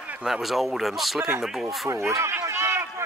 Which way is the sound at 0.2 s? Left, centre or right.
Centre.